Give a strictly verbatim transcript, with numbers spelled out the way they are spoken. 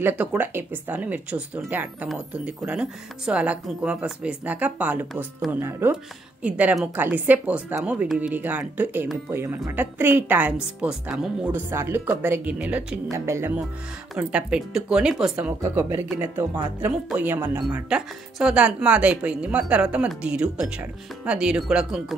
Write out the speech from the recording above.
నీళ్ళతో కూడా వేపిస్తాను, మీరు చూస్తుంటే అర్థమవుతుంది కూడాను. సో అలా కుంకుమ పసుపు వేసినాక పాలు పోస్తూ ఉన్నాడు. ఇద్దరము కలిసే పోస్తాము, విడివిడిగా అంటూ ఏమి పోయామన్నమాట. త్రీ టైమ్స్ పోస్తాము, మూడు సార్లు కొబ్బరి గిన్నెలో చిన్న బెల్లము వంట పెట్టుకొని పోస్తాము. ఒక కొబ్బరి గిన్నెతో మాత్రము పోయామన్నమాట. సో దాని మాదైపోయింది. మా తర్వాత మా దీరు వచ్చాడు. మా దీరు కూడా కుంకుమ.